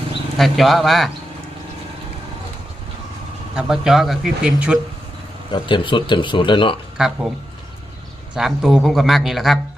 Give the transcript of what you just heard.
ถ้าเจาะว่า ถ้าบ่เจาะก็คือเต็มชุด ก็เต็มสุดเต็มสูตรเลยเนาะ ครับผมสามตัวผมก็มักนี่แหละครับ